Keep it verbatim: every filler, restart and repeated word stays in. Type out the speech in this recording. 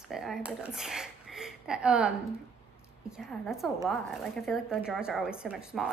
But I hope you don't see that. Um, yeah, that's a lot. Like, I feel like the jars are always so much smaller.